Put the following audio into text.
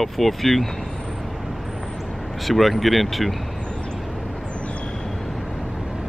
For a few, see what I can get into.